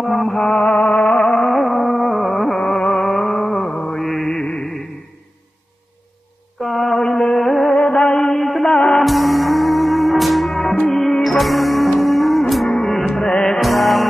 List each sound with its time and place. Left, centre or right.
0.0 s music: centre
2.6 s mantra: centre
4.0 s music: centre
4.4 s music: centre
6.6 s mantra: centre
7.1 s music: left
7.3 s music: centre
7.7 s music: left
9.0 s music: centre
13.6 s music: centre